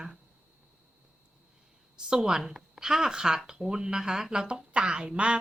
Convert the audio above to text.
ส่วนถ้าขาดทุนนะคะ เราต้องจ่ายมาก